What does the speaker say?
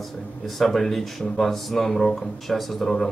І себе лично вас з Новим роком. Щастя, здоров'я.